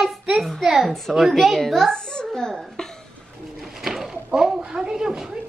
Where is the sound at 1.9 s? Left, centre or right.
Centre.